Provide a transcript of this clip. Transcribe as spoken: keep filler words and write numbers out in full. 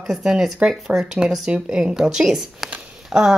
'Cause then it's great for tomato soup and grilled cheese. Um,